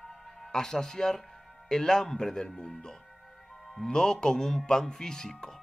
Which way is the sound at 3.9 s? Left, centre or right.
Centre.